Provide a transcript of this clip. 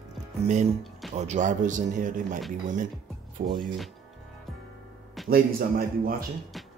Men or drivers in here, they might be women for all you ladies that might be watching.